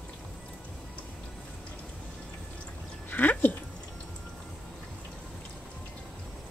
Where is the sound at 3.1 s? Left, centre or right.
Left.